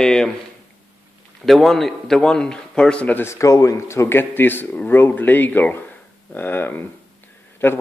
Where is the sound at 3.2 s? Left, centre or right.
Left.